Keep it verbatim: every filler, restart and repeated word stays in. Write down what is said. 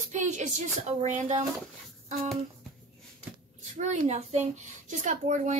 This page is just a random. Um, it's really nothing. Just got bored one.